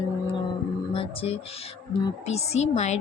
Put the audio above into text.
হচ্ছে পিসি, মায়ের।